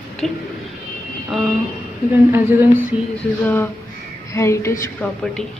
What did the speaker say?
Okay, as you can see, this is a heritage property.